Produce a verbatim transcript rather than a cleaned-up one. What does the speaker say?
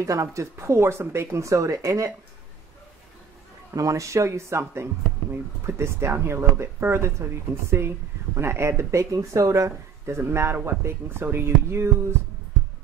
Gonna just pour some baking soda in it. And I wanna show you something. Let me put this down here a little bit further so you can see. When I add the baking soda, it doesn't matter what baking soda you use.